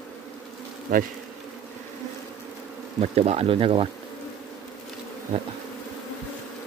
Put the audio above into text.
Đây, mật cho bạn luôn nha các bạn. Đấy.